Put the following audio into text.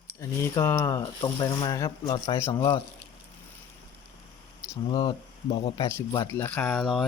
อันนี้ก็ตรงไปตรงมาครับ หลอดไฟ2หลอด2หลอดบอกว่า 80 วัตต์ ราคา